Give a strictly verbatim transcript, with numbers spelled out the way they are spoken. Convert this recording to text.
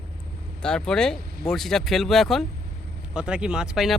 তারপরে বড়শিটা ফেলবো এখন, কতটা কি মাছ পাই না।